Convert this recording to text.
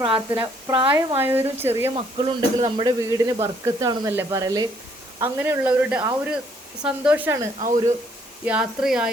പ്രാർത്ഥന. പ്രായമായവരും ചെറിയ മക്കളുണ്ടെങ്കിൽ നമ്മുടെ വീടിന് ബർക്കത്താണെന്നല്ലേ പറയല്. അങ്ങനെയുള്ളവരുടെ ആ ഒരു സന്തോഷമാണ് ആ ഒരു യാത്രയായ.